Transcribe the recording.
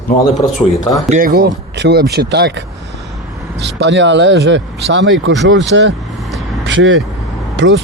Ну, але працює, так? Biegu czułem się tak wspaniale, że w samej koszulce przy plus.